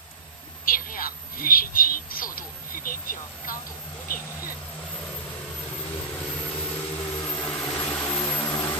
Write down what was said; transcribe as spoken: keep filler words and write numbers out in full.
电量四十七，速度四点九，高度五点四。